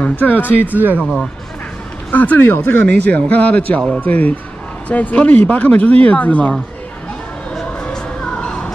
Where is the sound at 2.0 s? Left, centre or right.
Left.